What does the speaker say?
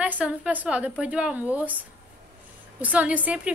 Começando, pessoal, depois do almoço, o soninho sempre